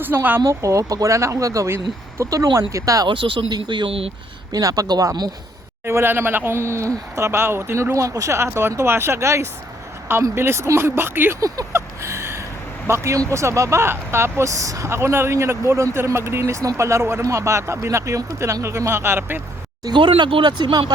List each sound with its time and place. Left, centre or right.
0.0 s speech: right
0.4 s speech: right
3.7 s speech: right
4.5 s speech: right
5.8 s speech: right
11.3 s a sound: right
12.9 s speech: right
20.4 s speech: right